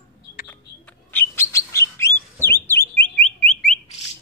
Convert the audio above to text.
(no speech)